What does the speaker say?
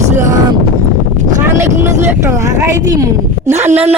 ইসলাম কানে কোনে দুই একটা লাগাই দিমু। না না না।